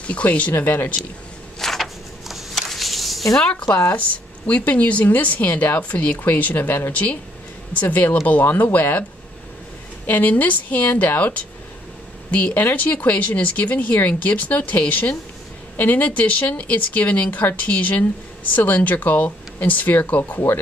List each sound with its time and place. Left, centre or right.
0.0 s speech: left
0.5 s speech: left
1.6 s a sound: centre
3.8 s speech: left
10.0 s speech: left